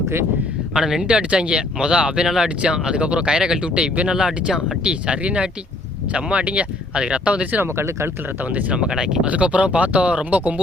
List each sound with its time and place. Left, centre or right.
0.7 s speech: centre
7.6 s speech: right
8.7 s speech: right
9.2 s speech: right